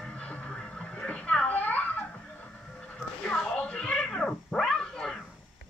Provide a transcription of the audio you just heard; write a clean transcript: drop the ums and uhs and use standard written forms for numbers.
It's all just.